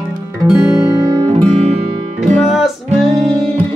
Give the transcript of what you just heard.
Classmate.